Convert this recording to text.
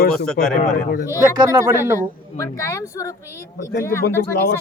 बंदोबस्त करेपर्यंत. ते करणं पडेल ना भाऊ. पण कायमस्वरूपी त्यांची बंदूक लावा.